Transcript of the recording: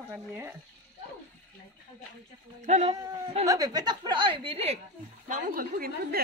Hello. Hello. Bebe tak pra ai birik. Nang golpo gin kunde.